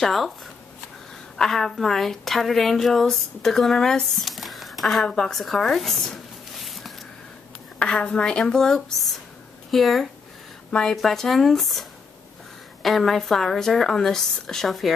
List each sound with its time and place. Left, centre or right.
0.0 s a woman's voice: centre
1.3 s a woman's voice: centre
5.0 s speech: centre
7.8 s a woman's voice: centre
10.7 s a woman's voice: centre
11.0 s a woman's voice: centre
12.8 s a woman's voice: centre